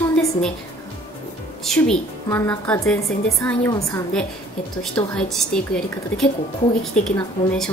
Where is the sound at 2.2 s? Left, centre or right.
Centre.